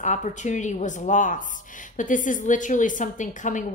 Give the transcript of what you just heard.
Opportunity was lost. But this is literally something coming.